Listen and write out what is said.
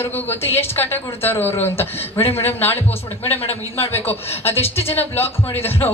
ಗೊತ್ತು ಎಷ್ಟು ಕಾಟ ಕೊಡ್ತಾರೋ ಅವರು ಅಂತ. ಮೇಡಮ್ ಮೇಡಮ್, ನಾಳೆ ಪೋಸ್ಟ್ ಮಾಡಬೇಕು, ಮೇಡಮ್ ಮೇಡಮ್, ಇದು ಮಾಡಬೇಕು. ಅದೆಷ್ಟು ಜನ ಬ್ಲಾಕ್ ಮಾಡಿದಾರೋ.